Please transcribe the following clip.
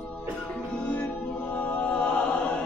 Goodbye.